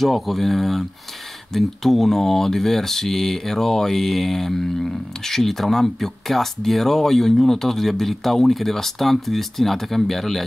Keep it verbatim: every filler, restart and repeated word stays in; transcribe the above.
Gioco, ventuno diversi eroi, mh, scegli tra un ampio cast di eroi, ognuno dotato di abilità uniche e devastanti destinate a cambiare le